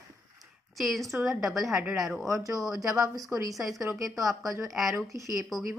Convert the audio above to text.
Change to the double headed arrow, और जो जब आप इसको रिसाइज करोगे तो आपका जो एरो की शेप होगी।